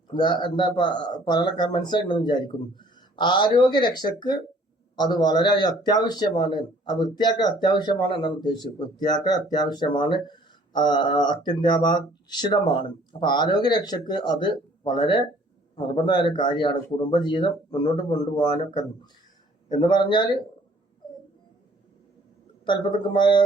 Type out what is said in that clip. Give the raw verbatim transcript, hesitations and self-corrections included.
എന്താ എന്താ പല മനസ്സിലായിട്ടുണ്ടെന്ന് വിചാരിക്കുന്നു. ആരോഗ്യ രക്ഷക്ക് അത് വളരെ അത്യാവശ്യമാണ്. ആ വൃത്തിയാക്കൽ അത്യാവശ്യമാണ് എന്നാണ് ഉദ്ദേശിച്ചത്. വൃത്തിയാക്കൽ അത്യാവശ്യമാണ്, അത്യന്താപേക്ഷിതമാണ്. അപ്പൊ ആരോഗ്യ രക്ഷക്ക് അത് വളരെ നിർബന്ധമായ ഒരു കാര്യമാണ്. കുടുംബജീവിതം മുന്നോട്ട് കൊണ്ടുപോകാനൊക്കെ എന്ന് പറഞ്ഞാൽ തൽപതക്കമായ.